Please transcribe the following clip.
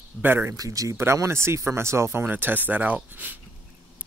Better MPG, but I want to see for myself. I want to test that out.